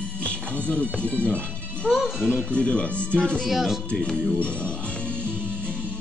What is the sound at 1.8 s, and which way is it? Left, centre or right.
Speech, centre.